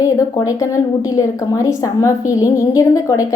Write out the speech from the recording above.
ஏதோ கொடைக்கானல் ஊட்டியில் இருக்க மாதிரி செம்ம ஃபீலிங். இங்கேருந்து கொடைக்கானல்.